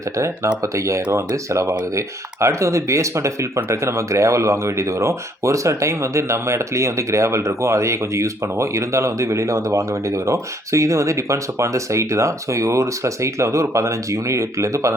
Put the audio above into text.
கிட்டத்தட்ட 45,000 ரூபா வந்து செலவாகுது. அடுத்து வந்து பேஸ்மெண்ட்டை ஃபில் பண்ணுறதுக்கு நம்ம கிரேவல் வாங்க வேண்டியது வரும். ஒரு சில டைம் வந்து நம்ம இடத்துலையே வந்து கிரேவல் இருக்கும், அதையே கொஞ்சம் யூஸ் பண்ணுவோம். இருந்தாலும் வந்து வெளியில் வந்து வாங்க வேண்டியது வரும். ஸோ இது வந்து depends upon the site தான். ஸோ ஒரு சில சைட்டில் வந்து ஒரு 15 யூனிட்லேருந்து